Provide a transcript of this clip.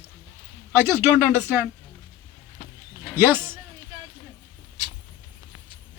I just don't understand. Yes.